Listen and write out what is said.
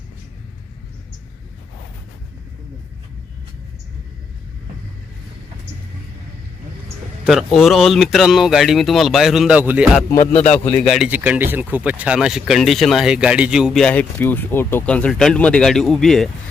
तर ओव्हरऑल मित्रांनो, गाडी मी तुम्हाला बाहेरून दाखवली, आतमधनं दाखवली. गाडीची कंडिशन खूपच छान अशी कंडिशन आहे. गाडी जी उभी आहे, पियुष ऑटो कन्सल्टंटमध्ये गाडी उभी आहे.